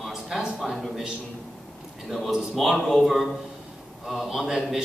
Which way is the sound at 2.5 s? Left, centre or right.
Centre.